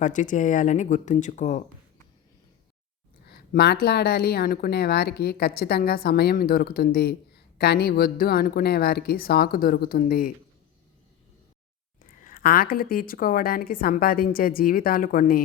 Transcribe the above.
ఖర్చు చేయాలని గుర్తుంచుకో. మాట్లాడాలి అనుకునే వారికి ఖచ్చితంగా సమయం దొరుకుతుంది. కానీ వద్దు అనుకునే వారికి సాకు దొరుకుతుంది. ఆకలి తీర్చుకోవడానికి సంపాదించే జీవితాలు కొన్ని.